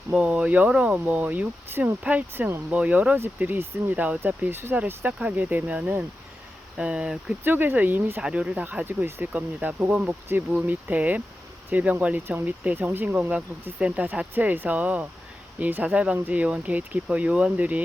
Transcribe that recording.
뭐 여러 뭐 6층, 8층 뭐 여러 집들이 있습니다. 어차피 수사를 시작하게 되면은 그쪽에서 이미 자료를 다 가지고 있을 겁니다. 보건복지부 밑에 질병관리청 밑에 정신건강복지센터 자체에서 이 자살방지 요원, gatekeeper 요원들이.